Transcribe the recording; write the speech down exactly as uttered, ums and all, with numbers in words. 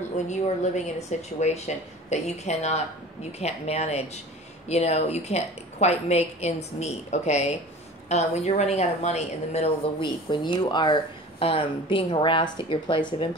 When you are living in a situation that you cannot, you can't manage, you know, you can't quite make ends meet, okay? Um, when you're running out of money in the middle of the week, when you are um, being harassed at your place of employment,